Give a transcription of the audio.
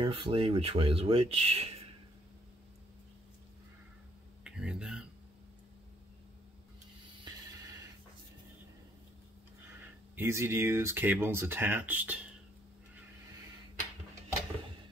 Carefully, which way is which? Can you read that? Easy to use, cables attached.